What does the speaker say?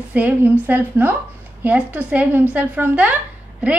Save himself, no? He has to save himself from the rain.